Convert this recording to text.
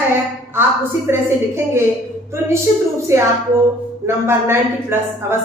है आप उसी तरह से लिखेंगे तो निश्चित रूप से आपको नंबर 90+ अवश्य।